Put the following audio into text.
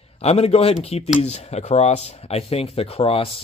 I'm going to go ahead and keep these across. I think the cross